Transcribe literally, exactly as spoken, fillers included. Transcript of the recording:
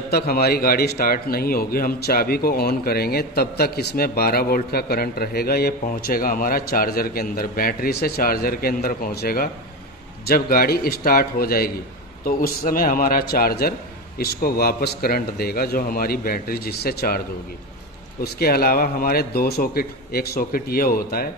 तक हमारी गाड़ी स्टार्ट नहीं होगी, हम चाबी को ऑन करेंगे, तब तक इसमें बारह वोल्ट का करंट रहेगा। ये पहुंचेगा हमारा चार्जर के अंदर, बैटरी से चार्जर के अंदर पहुंचेगा। जब गाड़ी स्टार्ट हो जाएगी तो उस समय हमारा चार्जर इसको वापस करंट देगा, जो हमारी बैटरी जिससे चार्ज होगी। उसके अलावा हमारे दो सॉकेट, एक सॉकेट ये होता है।